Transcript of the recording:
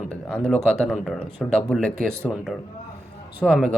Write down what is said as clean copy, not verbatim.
ఉంటుంది. అందులో ఒక అతను ఉంటాడు. సో డబ్బులు లెక్కేస్తూ ఉంటాడు. సో ఆమె.